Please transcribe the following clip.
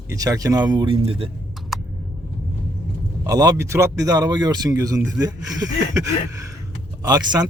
Geçerken abi uğrayayım dedi. Allah abi bir tur at dedi, araba görsün gözün dedi. Accent.